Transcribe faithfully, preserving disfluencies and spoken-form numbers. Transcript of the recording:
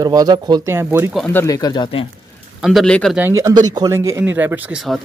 दरवाज़ा खोलते हैं, बोरी को अंदर लेकर जाते हैं, अंदर लेकर जाएंगे, अंदर ही खोलेंगे इन्हीं रैबिट्स के साथ।